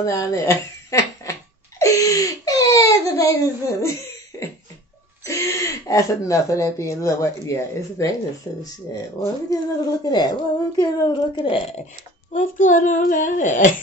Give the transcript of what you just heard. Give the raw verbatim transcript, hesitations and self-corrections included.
Down there? Yeah, the bathing suit. That's enough of that being little. Yeah, it's a bathing suit shit. Well, let me get another look at that. Well, let me get another look at that. What's going on down there?